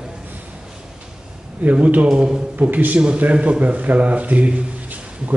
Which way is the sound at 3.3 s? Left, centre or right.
Right.